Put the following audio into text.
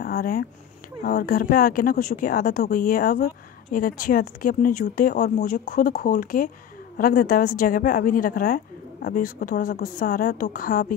आ रहे हैं। और घर पे आके ना खुशू की आदत हो गई है अब, एक अच्छी आदत की अपने जूते और मोजे खुद खोल के रख देता है वैसे जगह पे, अभी नहीं रख रहा है, अभी इसको थोड़ा सा गुस्सा आ रहा है तो खा पी।